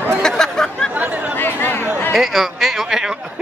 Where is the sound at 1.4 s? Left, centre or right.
Left.